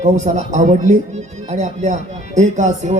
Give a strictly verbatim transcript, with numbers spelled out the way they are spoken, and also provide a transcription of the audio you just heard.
कंसाला आवडली आणि आपल्या एका सेवक.